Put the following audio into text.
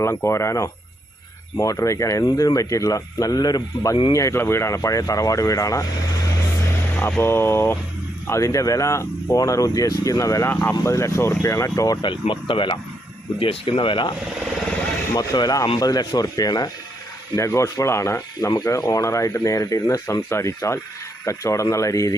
വെള്ളം കോരാനോ മോട്ടോർ വയ്ക്കാനോ എന്തിനും പറ്റിയിട്ടുള്ള നല്ലൊരു ഭംഗിയായിട്ടുള്ള വീടാണ്. പഴയ തറവാട് വീടാണ്. അപ്പോൾ അതിന്റെ വില, ഓണർ ഉദ്ദേശിക്കുന്ന വില 50 ലക്ഷം ഉറുപ്പ്യാണ്. ടോട്ടൽ മൊത്ത വില, ഉദ്ദേശിക്കുന്ന വില, മൊത്ത വില 50 ലക്ഷം ഉറുപ്പ്യാണ്. നെഗോഷ്യബിളാണ്. നമുക്ക് ഓണറായിട്ട് നേരിട്ടിരുന്ന് സംസാരിച്ചാൽ കച്ചവടം എന്നുള്ള രീതി.